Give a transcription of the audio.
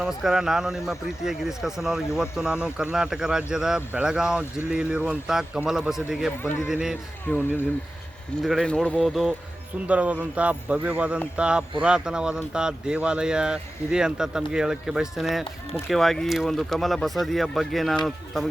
ನಮಸ್ಕಾರ, ನಾನು ನಿಮ್ಮ ಪ್ರೀತಿಯ ಗಿರೀಶ್ ಕಸನವರು. ಇವತ್ತು ನಾನು ಕರ್ನಾಟಕ ರಾಜ್ಯದ ಬೆಳಗಾವಿ ಜಿಲ್ಲೆಯಲ್ಲಿರುವಂಥ ಕಮಲ ಬಸದಿಗೆ ಬಂದಿದ್ದೀನಿ. ನೀವು ಹಿಂದ್ಗಡೆ ನೋಡ್ಬೋದು, ಸುಂದರವಾದಂಥ, ಭವ್ಯವಾದಂಥ, ಪುರಾತನವಾದಂಥ ದೇವಾಲಯ ಇದೆ ಅಂತ ತಮಗೆ ಹೇಳೋಕ್ಕೆ ಬಯಸ್ತೇನೆ. ಮುಖ್ಯವಾಗಿ ಈ ಒಂದು ಕಮಲ ಬಸದಿಯ ಬಗ್ಗೆ ನಾನು ತಮಗೆ.